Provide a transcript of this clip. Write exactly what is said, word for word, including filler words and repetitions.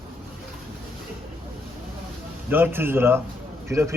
dört yüz lira. Kilo.